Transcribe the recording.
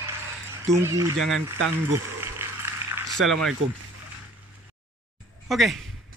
Tunggu jangan tangguh. Assalamualaikum. Okey.